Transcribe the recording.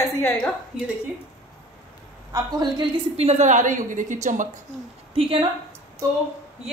ऐसे ही आएगा। ये देखिए आपको हल्की हल्की सिप्पी नजर आ रही होगी, देखिए चमक, ठीक है ना। तो ये।